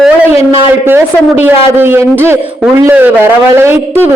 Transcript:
போல என்னால் பேச முடியாது என்று உள்ளே வரவழைத்து.